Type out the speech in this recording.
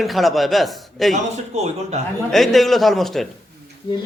খারাপ হয়, ব্যাস। এই থার্মোস্টেট কই, কোনটা? এই তো এগুলো থার্মোস্টেট।